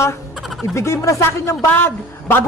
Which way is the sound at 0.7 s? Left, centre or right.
Left.